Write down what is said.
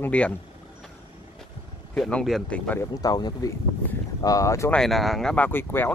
Điền, huyện Long Điền, tỉnh Bà Rịa Vũng Tàu nha quý vị. Ở chỗ này là ngã ba Quây Quéo.